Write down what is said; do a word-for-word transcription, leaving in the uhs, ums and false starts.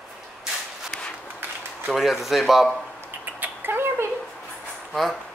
So what do you have to say, Bob? Come here, baby. Huh?